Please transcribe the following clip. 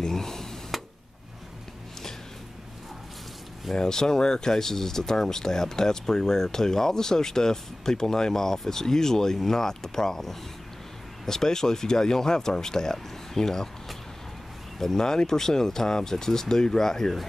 Now, in some rare cases it's the thermostat, but that's pretty rare too. All this other stuff people name off, it's usually not the problem. Especially if you don't have a thermostat, you know. But 90% of the times it's this dude right here.